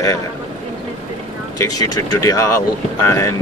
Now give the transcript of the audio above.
Takes you to Dadyal and